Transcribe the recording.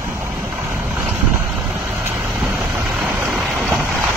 (no speech)